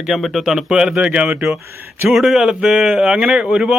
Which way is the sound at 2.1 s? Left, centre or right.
Centre.